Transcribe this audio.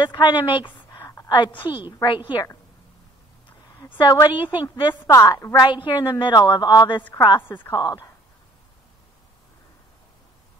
This kind of makes a T right here. So what do you think this spot right here in the middle of all this cross is called?